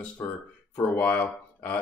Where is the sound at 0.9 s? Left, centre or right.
Centre.